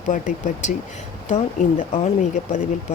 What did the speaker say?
வழிபாட்டை பற்றி தான் இந்த ஆன்மீக பதிவில்.